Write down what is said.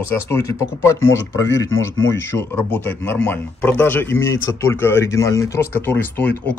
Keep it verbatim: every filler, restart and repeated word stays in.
А стоит ли покупать, может проверить, может, мой еще работает нормально. В продаже имеется только оригинальный трос, который стоит около